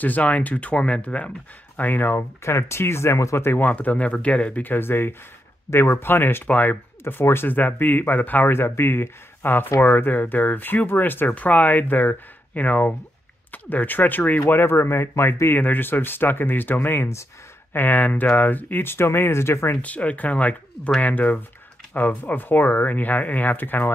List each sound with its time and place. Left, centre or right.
0.0 s speech: centre
19.8 s speech: centre